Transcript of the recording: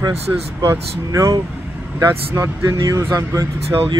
But no, that's not the news I'm going to tell you.